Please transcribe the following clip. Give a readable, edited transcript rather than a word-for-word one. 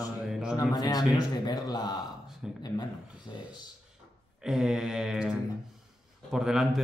Es una manera menos de verla en mano. Entonces, por delante.